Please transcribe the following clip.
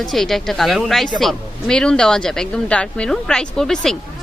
হচ্ছে এটা একটা colour, price same, maroon দেওয়া যাবে, একদম dark maroon, price পড়বে সেম।